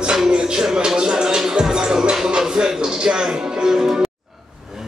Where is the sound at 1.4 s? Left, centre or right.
Centre.